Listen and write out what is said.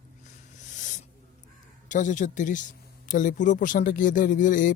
6 6 36। তাহলে পুরো পোর্শনটা কী হতে ভিতরে? এ।